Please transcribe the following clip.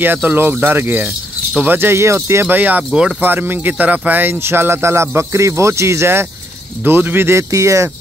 है तो लोग डर गए हैं। तो वजह ये होती है भाई आप गोट फार्मिंग की तरफ आए, इंशाअल्लाह ताला बकरी वो चीज़ है दूध भी देती है।